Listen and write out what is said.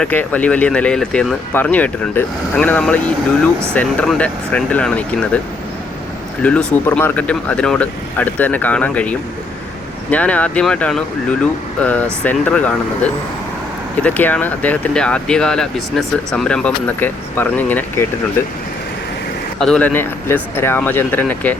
ഒക്കെ വലിയ വലിയ നിലയിലെത്തിയെന്ന് പറഞ്ഞു കേട്ടിട്ടുണ്ട്. അങ്ങനെ നമ്മൾ ഈ ലുലു സെൻറ്ററിന്റെ ഫ്രണ്ടിലാണ് നിൽക്കുന്നത്. ലുലു സൂപ്പർ മാർക്കറ്റും അതിനോട് അടുത്ത് തന്നെ കാണാൻ കഴിയും. ഞാൻ ആദ്യമായിട്ടാണ് ലുലു സെൻറ്റർ കാണുന്നത്. ഇതൊക്കെയാണ് അദ്ദേഹത്തിന്റെ ആദ്യകാല ബിസിനസ് സംരംഭം എന്നൊക്കെ പറഞ്ഞിങ്ങനെ കേട്ടിട്ടുണ്ട്. അതുപോലെ തന്നെ അറ്റ്ലസ് രാമചന്ദ്രനൊക്കെ.